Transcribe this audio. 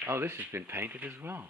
Oh, this has been painted as well.